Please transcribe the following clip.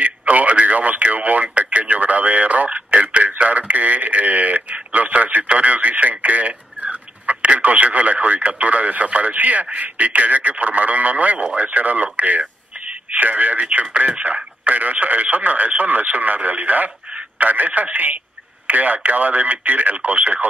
Digamos que hubo un pequeño grave error, el pensar que los transitorios dicen que el Consejo de la Judicatura desaparecía y que había que formar uno nuevo. Eso era lo que se había dicho en prensa. Pero eso no es una realidad. Tan es así que acaba de emitir el Consejo